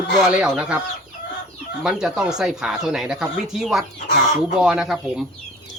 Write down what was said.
บ่อแล้วนะครับ มันจะต้องใส่ผ่าเท่าไหนนะครับ วิธีวัดผ่าปูบอนะครับผม